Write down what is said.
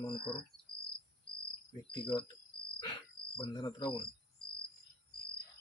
करून व्यक्तिगत बंधनात राहून.